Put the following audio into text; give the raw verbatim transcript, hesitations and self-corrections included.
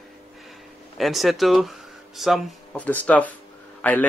and settle some of the stuff I left.